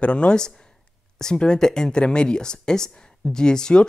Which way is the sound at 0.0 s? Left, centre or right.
Left.